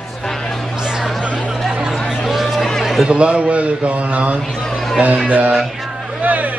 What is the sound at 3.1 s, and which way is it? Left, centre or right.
A man's voice, right.